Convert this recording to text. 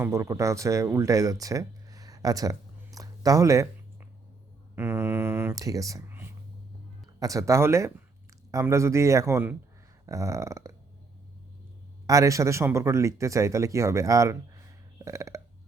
সম্পর্কটা হচ্ছে উল্টায় যাচ্ছে। আচ্ছা, তাহলে ঠিক আছে। আচ্ছা, তাহলে আমরা যদি এখন আর এর সাথে সম্পর্কটা লিখতে চাই, তাহলে কি হবে? আর।